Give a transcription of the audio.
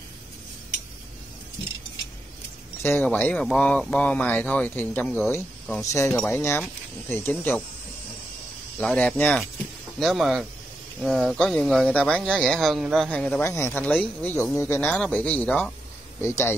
CG7 mà bo mài thôi thì 150, còn CG7 nhám thì 90. Loại đẹp nha. Nếu mà có nhiều người người ta bán giá rẻ hơn đó, hay người ta bán hàng thanh lý, ví dụ như cây ná nó bị cái gì đó, bị chày.